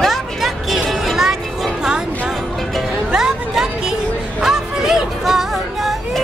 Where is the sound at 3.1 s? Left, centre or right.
Centre.